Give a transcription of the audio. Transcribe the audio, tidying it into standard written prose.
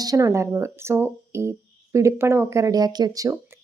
ദർശനം ഉണ്ടായിരുന്നത്. സോ ഈ പിടിപ്പണമൊക്കെ റെഡിയാക്കി വെച്ചു.